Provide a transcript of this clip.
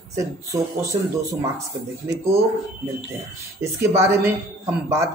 से 100 question 200 marks के देखने को मिलते हैं। इसके बारे में हम बात।